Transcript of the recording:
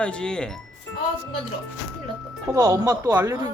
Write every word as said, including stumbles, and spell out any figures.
알지. 아, 눈 간지러. 큰일 났다. 봐봐, 엄마 또 알레르기.